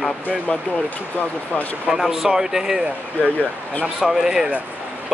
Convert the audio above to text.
I buried my daughter in 2005, Chicago. And I'm sorry to hear that. Yeah. And I'm sorry to hear that.